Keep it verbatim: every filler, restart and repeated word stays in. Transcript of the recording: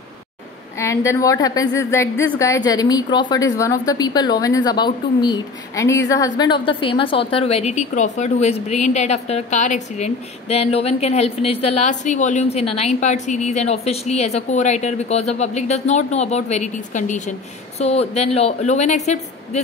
And then what happens is that this guy Jeremy Crawford is one of the people Lowen is about to meet, and he is the husband of the famous author Verity Crawford, who is brain dead after a car accident. Then Lowen can help finish the last three volumes in a nine-part series and officially as a co-writer, because the public does not know about Verity's condition. So then Lo- Lowen accepts this.